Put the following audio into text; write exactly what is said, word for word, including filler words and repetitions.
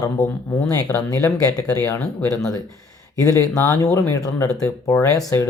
പറമ്പും മൂന്ന് ഏക്കർ നിലം കാറ്റഗറിയാണ് വരുന്നത്. ഇതിൽ നാനൂറ് മീറ്ററിന്റെ അടുത്ത് പുഴ സൈഡ്.